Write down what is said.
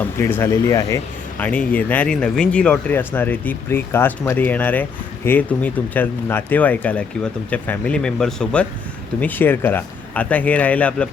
Complete झालेली आहे आणि येणारी नवीन जी लॉटरी असणार आहे ती प्री कास्टमध्ये येणार आहे. हे तुम्ही तुमच्या नातेवाईकाला किंवा तुमच्या फॅमिली मेंबरसोबत तुम्ही शेअर करा. आता हे राहिलं आपलं.